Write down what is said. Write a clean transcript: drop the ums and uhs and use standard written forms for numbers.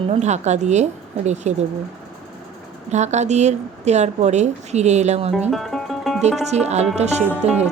ঢাকা দিয়ে রেখে দেব। ঢাকা দিয়ে দেওয়ার পরে ফিরে এলাম আমি, দেখছি আলুটা সেদ্ধ হয়েছে।